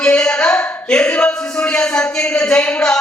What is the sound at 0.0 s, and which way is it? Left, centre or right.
Speech, centre.